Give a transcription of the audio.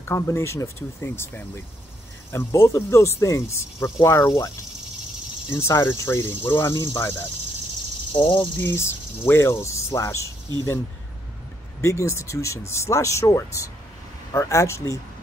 Combination of two things, family. And both of those things require what? Insider trading. What do I mean by that? All these whales slash even big institutions slash shorts are actually